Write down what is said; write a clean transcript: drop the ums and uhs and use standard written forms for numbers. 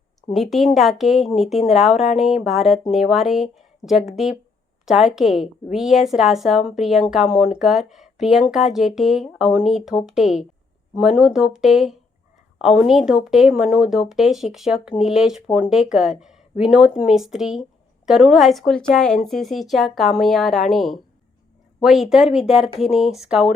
Nitin Dake, Nitin Raorane, Bharat Neware, Jagdeep Chalke, VS. Rasam, Priyanka Mondkar, Priyanka Jethe, Avni Thopte, Manu Dhopte, Avni Dhopte, Manu Dhopte, शिक्षक निलेश फोंडेकर, विनोद मिस्त्री, करूळ हायस्कूलच्या NCCच्या कामया राणे व इतर विद्यार्थिनी scout.